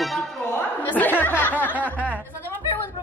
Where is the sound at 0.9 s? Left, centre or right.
Left.